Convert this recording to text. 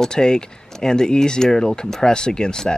take, and the easier it'll compress against that.